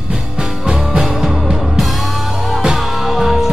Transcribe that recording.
No matter how I